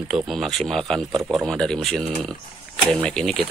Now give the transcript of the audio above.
Untuk memaksimalkan performa dari mesin Grandmax ini, kita